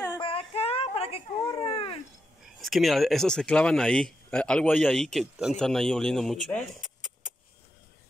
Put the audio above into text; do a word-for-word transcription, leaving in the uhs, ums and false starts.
Para acá, para que corran. Es que mira, esos se clavan ahí. Algo hay ahí que están ahí oliendo mucho. ¿Ves?